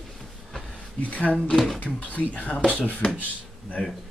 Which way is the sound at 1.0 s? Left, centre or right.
Left.